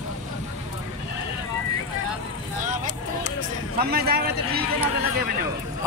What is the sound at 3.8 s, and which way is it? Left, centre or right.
Speech, right.